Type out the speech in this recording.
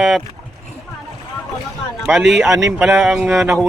Bali, anim pala ang nahuli.